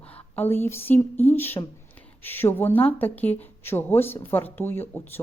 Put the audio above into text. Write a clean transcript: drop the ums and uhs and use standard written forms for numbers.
але й всім іншим, що вона таки чогось вартує у цьому.